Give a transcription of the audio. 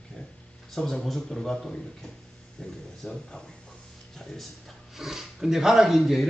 이렇게 서부산 고속도로가 또 이렇게 연결해서 가고 있고, 자, 이렇습니다. 근데 관악이 이제.